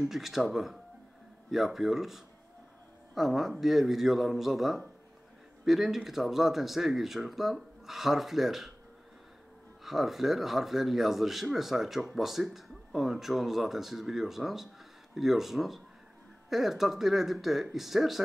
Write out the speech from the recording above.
Kitabı yapıyoruz. Ama diğer videolarımıza da birinci kitap zaten sevgili çocuklar harfler. Harfler, harflerin yazılışı vesaire çok basit. Onun çoğunu zaten siz biliyorsunuz. Eğer takdir edip de isterse.